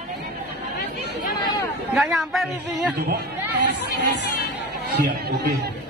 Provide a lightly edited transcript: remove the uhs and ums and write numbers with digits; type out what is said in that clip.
Nggak nyampe wifi-nya. Coba. Siap, oke.